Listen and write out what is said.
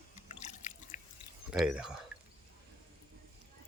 এই দেখো।